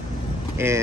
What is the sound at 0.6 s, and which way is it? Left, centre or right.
Speech, centre.